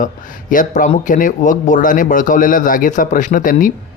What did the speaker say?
यात प्रामुख्याने वक्फ बोर्डाने बळकावलेल्या जागेचा प्रश्न त्यांनी.